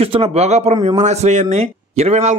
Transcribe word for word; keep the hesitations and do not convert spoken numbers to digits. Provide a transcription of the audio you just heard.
ఇస్తున్న భోగాపురం విమానాశ్రయాన్ని ఇరవై నాలుగు.